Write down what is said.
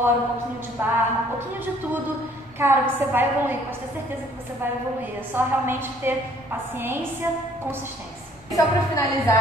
Um pouquinho de barra, um pouquinho de tudo, cara, você vai evoluir, pode ter certeza que você vai evoluir. É só realmente ter paciência, consistência. Só para finalizar,